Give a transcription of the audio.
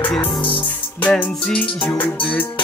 Nancy, Judith.